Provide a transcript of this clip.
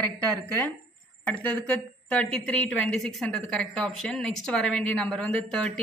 கரெக்டாக இருக்குது. அடுத்ததுக்கு 33 26ன்றது correct option. Next வர வேண்டிய நம்பர் வந்து 30.